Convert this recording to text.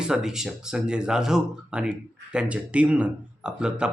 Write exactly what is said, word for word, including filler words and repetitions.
अधीक्षक संजय जाधव आणि त्यांच्या टीमनं आपलं तपास.